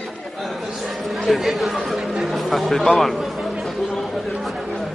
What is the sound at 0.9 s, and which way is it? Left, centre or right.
Speech, centre.